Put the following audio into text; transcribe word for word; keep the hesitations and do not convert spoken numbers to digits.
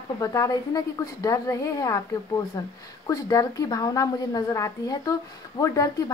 आपको बता रही थी ना कि कुछ डर रहे हैं आपके पर्सन, कुछ डर की भावना मुझे नजर आती है, तो वो डर की।